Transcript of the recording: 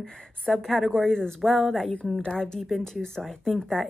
Subcategories as well that you can dive deep into. So I think that